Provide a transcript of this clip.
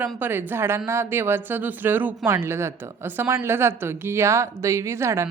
परंपरेत झाडांना देवाचं दुसरं रूप मानलं जातं. असं मानलं जातं की या दैवी झाडांना.